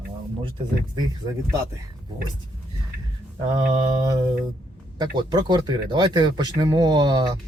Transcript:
Можете завжди завітати в гості. Так от, про квартири. Давайте почнемо.